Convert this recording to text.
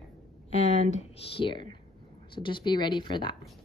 and here. So just be ready for that.